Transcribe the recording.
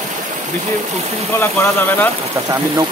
বেশি উচ্ছৃঙ্খলা করা যাবে না। আচ্ছা আচ্ছা, আমি।